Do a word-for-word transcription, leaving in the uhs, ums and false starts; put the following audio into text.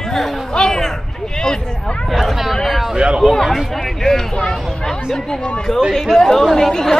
Oh, is it an out? We had a home run. Go, baby, go, baby, go.